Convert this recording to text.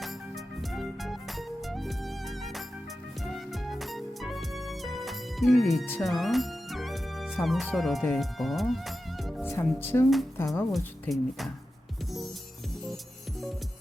1, 2층 사무소로 되어 있고 3층 다가구 주택입니다.